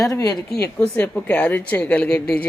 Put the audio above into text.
వేర్కి ఎక్కువసేపు క్యారీ చేయగలిగే డిజైన్.